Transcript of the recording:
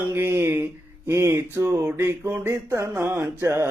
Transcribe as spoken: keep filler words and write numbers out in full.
ఈ చూడి కుడితనాంచ.